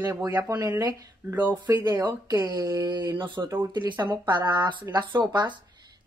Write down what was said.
Le voy a ponerle los fideos que nosotros utilizamos para las sopas.